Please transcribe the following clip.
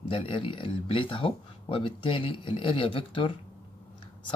ده ال area ال plate اهو، وبالتالي ال area vector.